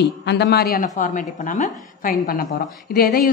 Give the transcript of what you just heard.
அந்த மாதிரியான ஃபார்மேட் இப்போ நாம ஃபைண்ட் பண்ண போகிறோம். இது எதை யூஸ்